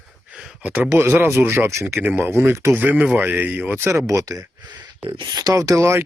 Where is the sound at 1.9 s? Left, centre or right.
Right.